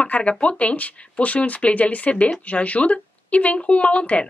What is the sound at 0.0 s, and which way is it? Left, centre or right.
A woman's voice, left.